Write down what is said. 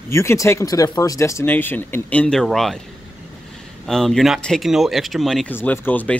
You can take them to their first destination and end their ride. You're not taking no extra money because Lyft goes based